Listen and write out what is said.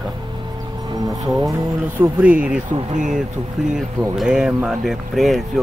Uno solo sufrir y sufrir, sufrir, problemas, desprecio.